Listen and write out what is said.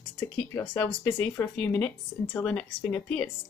to keep yourselves busy for a few minutes until the next thing appears.